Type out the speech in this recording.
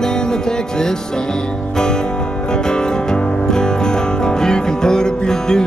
Than the Texas sand. You can put up your